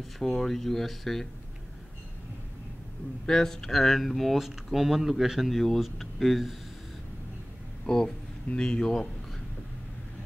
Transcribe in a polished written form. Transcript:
For USA. Best and most common location used is of New York.